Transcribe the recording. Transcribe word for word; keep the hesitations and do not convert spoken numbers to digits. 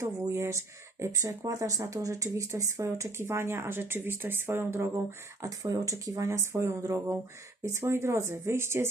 Przekładasz na tą rzeczywistość swoje oczekiwania, a rzeczywistość swoją drogą, a twoje oczekiwania swoją drogą. Więc moi drodzy, wyjście z